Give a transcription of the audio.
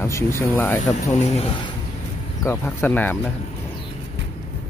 ชิวเชียงรายครับช่วงนี้ ก็พักสนามนะครับ